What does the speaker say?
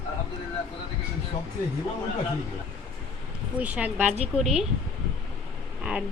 পুঁই শাক ভাজি করি আর।